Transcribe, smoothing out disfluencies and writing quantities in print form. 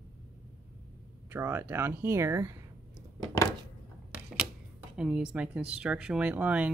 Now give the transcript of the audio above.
Draw it down here and use my construction weight line.